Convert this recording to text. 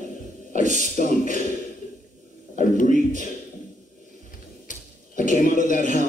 I stunk. I reeked. I came out of that house.